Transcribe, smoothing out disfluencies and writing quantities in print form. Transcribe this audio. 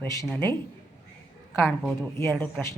ಕ್ವೆಶನಲ್ಲಿ ಕಾಣ್ಬೋದು. ಎರಡು ಪ್ರಶ್ನೆ.